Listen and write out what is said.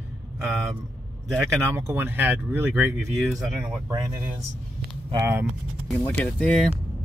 The economical one had really great reviews. I don't know what brand it is. You can look at it there.